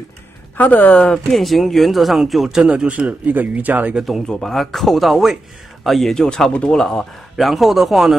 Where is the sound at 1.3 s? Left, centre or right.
Centre.